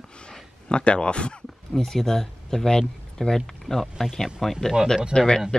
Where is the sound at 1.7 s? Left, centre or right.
Centre.